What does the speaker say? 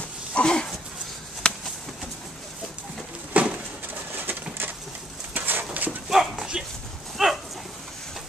Oh, shit.